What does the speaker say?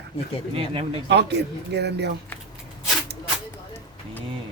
นี่เกตอยู่ นี่ นี่ อ๋อเกตอันเดียว นี่